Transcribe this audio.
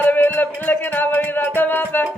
6 వేల పిల్లకి నా మీద అడ్డమాత.